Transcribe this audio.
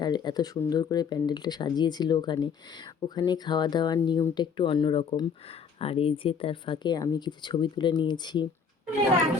আর এত সুন্দর করে প্যান্ডেলটা সাজিয়েছিল ওখানে। ওখানে খাওয়া দাওয়ার নিয়মটা একটু অন্যরকম। আর এই যে তার ফাঁকে আমি কিছু ছবি তুলে নিয়েছি।